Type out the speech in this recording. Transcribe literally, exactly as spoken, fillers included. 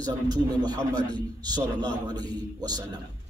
Za Mtume Muhammad sallallahu alaihi wasallam.